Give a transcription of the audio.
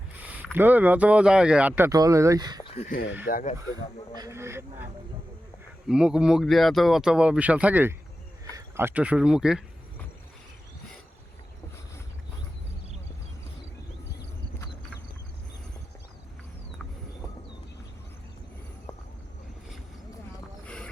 অত বড় জায়গা 8টা ট্রলে যাই। মুখ মুখ দিয়ে এত অত বড় বিশাল থাকে 800 মুখে।